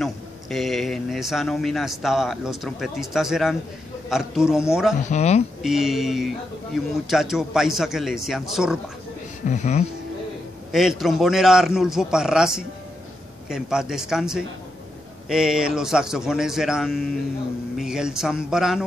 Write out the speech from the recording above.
En esa nómina estaba, los trompetistas eran Arturo Mora y un muchacho paisa que le decían Sorba. El trombón era Arnulfo Parrasi, que en paz descanse. Los saxofones eran Miguel Zambrano.